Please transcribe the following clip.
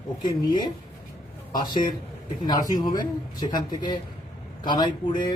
ওকে নিয়ে পাশের একটি নার্সিংহোমে, সেখান থেকে কানাইপুরে